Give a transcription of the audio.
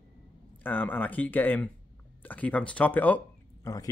And I keep having to top it up, and I keep